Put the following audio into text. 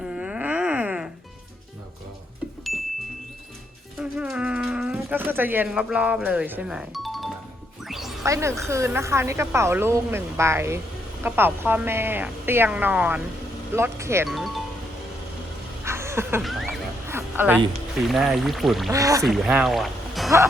แล้วก็ อือหือก็คือจะเย็นรอบๆเลยใช่ไหม ไปหนึ่งคืนนะคะ นี่กระเป๋าลูกหนึ่งใบ กระเป๋าพ่อแม่ เตียงนอน รถเข็น อะไร ปีหน้าญี่ปุ่น4-5 วัน